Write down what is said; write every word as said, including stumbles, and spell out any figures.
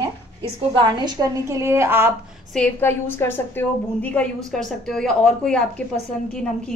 इसको गार्निश करने के लिए आप सेव का यूज़ कर सकते हो, बूंदी का यूज़ कर सकते हो या और कोई आपके पसंद की नमकीन।